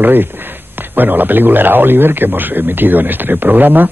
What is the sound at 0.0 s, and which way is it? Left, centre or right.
A man's voice, right.